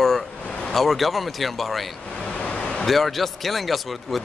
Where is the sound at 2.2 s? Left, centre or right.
Left.